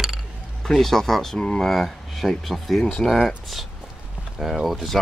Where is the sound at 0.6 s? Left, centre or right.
Centre.